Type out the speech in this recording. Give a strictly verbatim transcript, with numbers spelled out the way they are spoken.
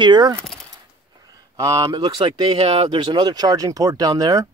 Here, um, it looks like they have, there's another charging port down there.